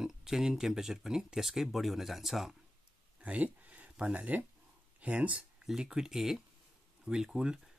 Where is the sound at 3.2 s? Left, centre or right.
Centre.